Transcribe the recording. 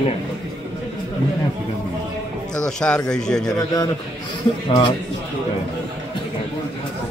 Ez a sárga is gyönyörű.